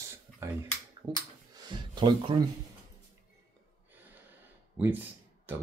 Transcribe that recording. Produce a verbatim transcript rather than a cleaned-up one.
A ooh, cloakroom with